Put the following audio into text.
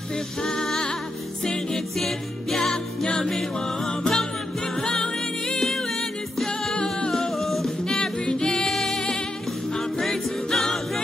Sing it, yeah, come on, people, when you so every day I pray to God.